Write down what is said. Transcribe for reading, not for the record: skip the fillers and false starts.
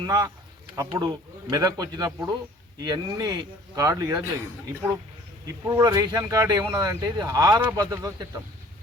అప్పుడు మెదక్ వచ్చినప్పుడు ఇవన్నీ కార్డులు ఇవ్వడం జరిగింది. ఇప్పుడు కూడా రేషన్ కార్డు ఏమున్నదంటే ఇది ఆహార భద్రత చట్టం.